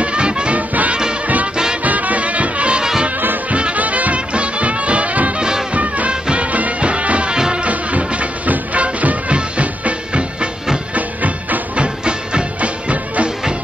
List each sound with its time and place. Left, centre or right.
0.0 s music: right
0.6 s music: right
2.8 s music: centre
3.7 s music: right
7.3 s music: centre
7.6 s music: right